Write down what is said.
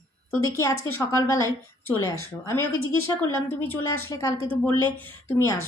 তো দেখি আজকে সকালবেলায় চলে আসলো। আমি ওকে জিজ্ঞাসা করলাম, তুমি চলে আসলে, কালকে তো বললে তুমি আসবে।